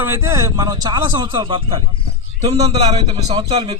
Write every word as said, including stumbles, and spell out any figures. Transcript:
అయితే మనం చాలా సంవత్సరాలు బతకాలి. తొమ్మిది వందల అరవై తొమ్మిది సంవత్సరాలు.